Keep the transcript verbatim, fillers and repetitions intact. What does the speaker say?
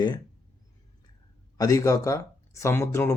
అదీగాక సముద్రంలో.